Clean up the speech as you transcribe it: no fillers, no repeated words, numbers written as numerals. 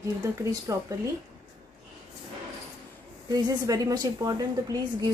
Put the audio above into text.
Give the crease properly. Crease is very much important, so please give.